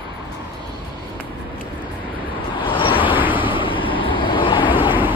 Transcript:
(no speech)